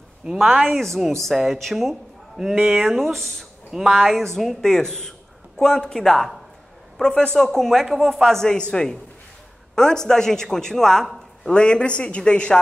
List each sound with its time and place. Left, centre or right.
0.4 s a man's voice: centre
8.5 s a man's voice: centre
11.5 s speech: centre